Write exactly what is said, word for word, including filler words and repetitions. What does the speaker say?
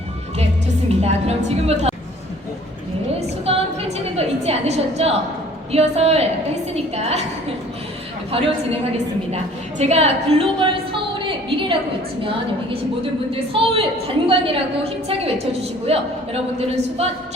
네, 좋습니다. 그럼 지금부터 네, 수건 펼치는 거 잊지 않으셨죠? 리허설 아까 했으니까 바로 진행하겠습니다. 제가 글로벌 서울의 미래라고 외치면 여기 계신 모든 분들 서울 관광이라고 힘차게 외쳐주시고요. 여러분들은 수건.